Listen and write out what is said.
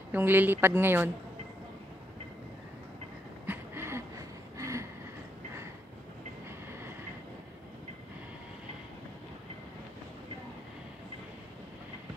Yung lilipad ngayon.